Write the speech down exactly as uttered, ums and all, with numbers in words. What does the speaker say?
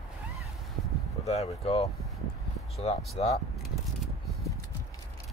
But there we go. So that's that.